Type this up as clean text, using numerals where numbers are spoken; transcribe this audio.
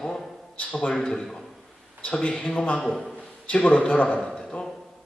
첩을 드리고 첩이 행음하고 집으로 돌아가는데도.